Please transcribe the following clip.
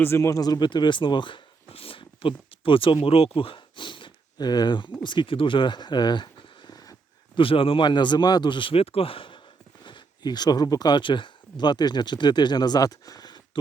Друзі, можна зробити висновок по цьому року, оскільки дуже аномальна зима, дуже швидко. І якщо, грубо кажучи, 2 тижні чи 3 тижні назад.